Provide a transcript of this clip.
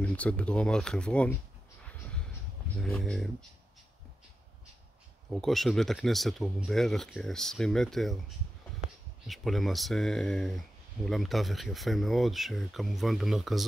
נמצאת בדרום הר חברון. אורכו של בית הכנסת הוא בערך כ-20 מטר. יש פה למעשה אולם תווך יפה מאוד, שכמובן במרכזו.